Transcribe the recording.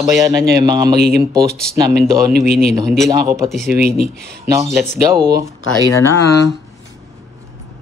Bayanan nyo yung mga magiging posts namin doon ni Winnie, no? Hindi lang ako, pati si Winnie, no? Let's go! Kain na na!